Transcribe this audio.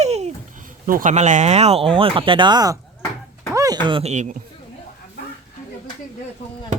ลูกข่อยมาแล้ว โอ้ย ขอบใจเด้อ โอ้ย เออ อีก เดี๋ยวไปซื้อเด้อ ถุงอัน